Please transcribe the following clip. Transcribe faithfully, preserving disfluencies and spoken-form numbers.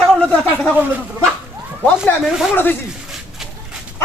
ছাগল লইতে, টাটকা ছাগল লইতে, বাহ। বসলে আমি ছাগল থইছি।